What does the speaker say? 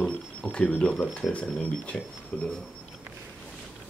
Okay, we'll do a blood test and then we check further.